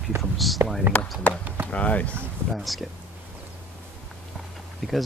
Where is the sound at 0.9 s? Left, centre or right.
Right.